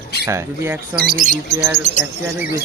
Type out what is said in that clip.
হ্যাঁ। যদি একসঙ্গে দু পেয়ার, এক পেয়ারের বেশি।